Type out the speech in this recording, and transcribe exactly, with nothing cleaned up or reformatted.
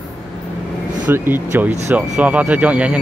四一九一次哦，苏花发车将沿线。